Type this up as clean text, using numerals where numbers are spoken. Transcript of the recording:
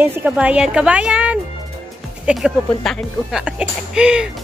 Ayan si Kabayan. Kabayan! Teka, pupuntahan ko nga.